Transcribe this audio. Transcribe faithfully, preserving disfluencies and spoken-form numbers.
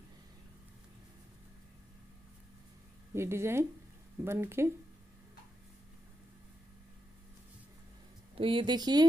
ये डिजाइन बन के। तो ये देखिए।